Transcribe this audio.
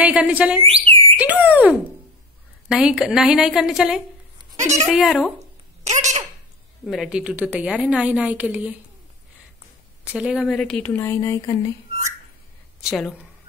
नहीं करने चले टीटू, नहीं नहीं नहीं करने चले। तैयार हो? मेरा टीटू तो तैयार है नहाई नहाई के लिए। चलेगा मेरा टीटू नहाई नहाई करने। चलो।